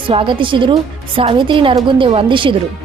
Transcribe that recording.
ಸ್ವಾಗತಿಸಿದರು. ಸಾವಿತ್ರಿ ನರಗುಂದೆ ವಂದಿಸಿದರು.